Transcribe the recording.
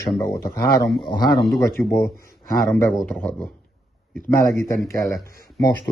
Be voltak. A három dugattyúból három be volt rohadva. Itt melegíteni kellett. Most.